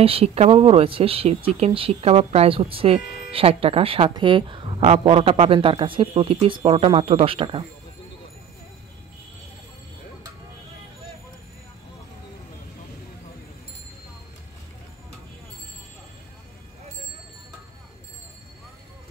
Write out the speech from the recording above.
শিক কাবাবও রয়েছে। চিকেন শিক কাবাব প্রাইস হচ্ছে 60 টাকা, সাথে পরোটা পাবেন তার কাছে, প্রতি পিস পরোটা মাত্র 10 টাকা।